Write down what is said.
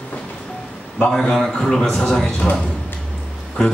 망해가는 클럽의 사장이지만. 그래도.